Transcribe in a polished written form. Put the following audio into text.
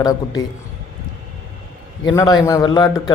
கிடா குட்டி. என்னடா இவன் வெள்ளாட்டு.